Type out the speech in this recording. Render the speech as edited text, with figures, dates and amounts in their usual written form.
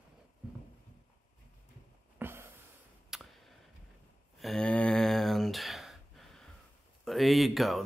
And there you go.